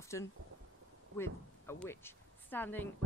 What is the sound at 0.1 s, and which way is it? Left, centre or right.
A woman's voice, centre.